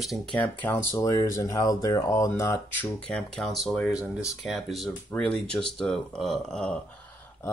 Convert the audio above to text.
Camp counselors and how they're all not true camp counselors, and this camp is really just a